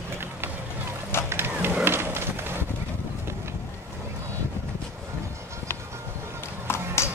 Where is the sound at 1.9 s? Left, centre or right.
Right.